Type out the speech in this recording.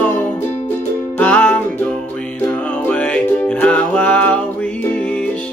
I'm going away, and how I wish.